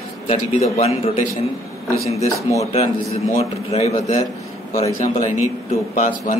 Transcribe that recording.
That will be the one rotation using this motor, and this is the motor driver there. For example, I need to pass one.